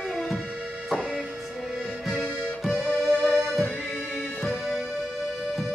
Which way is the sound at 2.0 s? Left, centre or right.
Centre.